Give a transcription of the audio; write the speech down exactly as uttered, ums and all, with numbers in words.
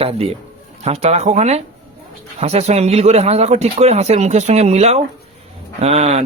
হাত দিয়ে হাঁসটা রাখো ওখানে, হাঁসের সঙ্গে মিল করে হাঁস রাখো, ঠিক করে হাঁসের মুখের সঙ্গে মিলাও। হ্যাঁ।